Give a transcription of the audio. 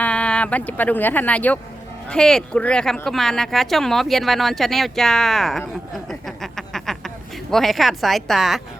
บ้านจำปาดงเหนือท่านนายกเทศกุเรือคำก็มานะคะ ช่องหมอเพียรวานอน Channel จ้า บ่ให้คาดสายตา